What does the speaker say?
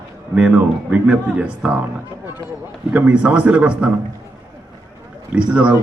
నేను విజ్ఞప్తి చేస్తా ఉన్నా. ఇక మీ సమస్యలకు వస్తాను. లిస్టు చదవ.